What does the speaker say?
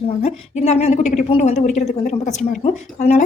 சொல்லுவாங்க. இருந்தாலுமே வந்து குட்டி குட்டி பூண்டு வந்து உரிக்கிறதுக்கு வந்து ரொம்ப கஷ்டமாக இருக்கும். அதனால.